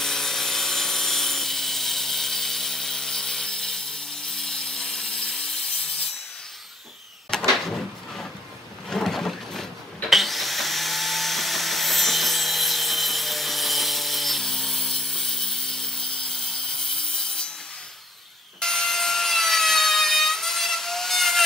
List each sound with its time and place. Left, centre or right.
0.0 s wood: centre
7.3 s door: centre
8.9 s a sound: centre
10.0 s wood: centre
14.4 s sawing: centre
18.6 s wood: centre